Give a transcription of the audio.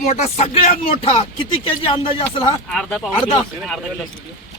मोठा, सगळ्यात मोठा. किती केजी अंदाजे असेल हा? अर्धा पाऊण. अर्धा. किलो, अर्धा किलो.